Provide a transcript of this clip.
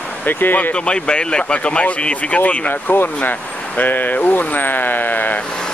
E che quanto mai bella e quanto mai significativa. Con un